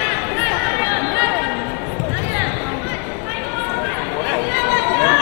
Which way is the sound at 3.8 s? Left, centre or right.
Centre.